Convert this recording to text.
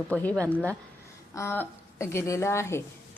बांधला गेलेला आहे.